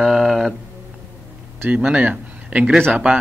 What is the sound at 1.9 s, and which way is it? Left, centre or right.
Speech, right.